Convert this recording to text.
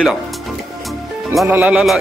Là. Là, là, là, là, là.